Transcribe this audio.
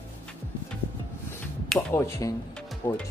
По очень-очень.